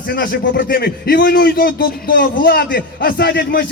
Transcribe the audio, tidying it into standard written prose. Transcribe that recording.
Наших побратимів і війну до влади, а садять.